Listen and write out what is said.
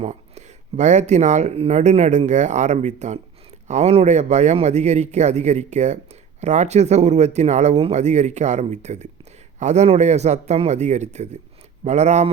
பயத்தினால் நடுநடுங்க ஆரம்பித்தான். அவனுடைய பயம் அதிகரிக்க அதிகரிக்க ராட்சச உருவத்தின் அளவும் அதிகரிக்க ஆரம்பித்தது. அதனுடைய சத்தம் அதிகரித்தது. பலராமா.